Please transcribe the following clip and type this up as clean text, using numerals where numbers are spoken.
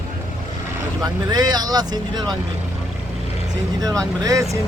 ভাঙবে রে আল্লাহ, সিএনজিটার ভাঙবে, সিএনজিটার ভাঙবে রে।